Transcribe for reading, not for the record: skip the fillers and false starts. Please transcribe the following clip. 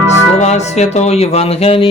Слова Святого Євангелія.